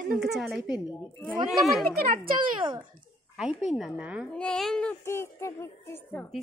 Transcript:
ఇంకా చాలా అయిపోయింది ఇది. కొంతమందికి నచ్చదు. అయిపోయింది అన్న. నేను తీస్తే.